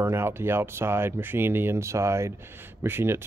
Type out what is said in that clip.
Burn out the outside, machine the inside, machine it.